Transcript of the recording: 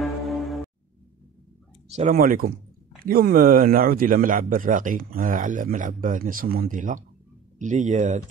السلام عليكم. اليوم نعود إلى ملعب براقي، على ملعب نيلسون مانديلا اللي.